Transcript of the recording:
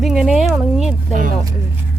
ഇതിങ്ങനെ ഉണങ്ങി ഇതായിണ്ടാവും.